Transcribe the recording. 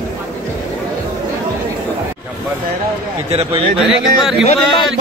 किती पहिले.